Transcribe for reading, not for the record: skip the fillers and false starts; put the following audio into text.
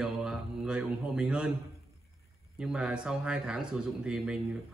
Nhiều người ủng hộ mình hơn. Nhưng mà sau 2 tháng sử dụng thì mình.